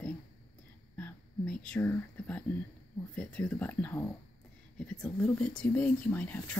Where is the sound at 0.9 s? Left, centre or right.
Centre.